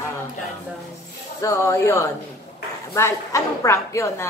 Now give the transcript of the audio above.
So, yun. Anong prank yun na?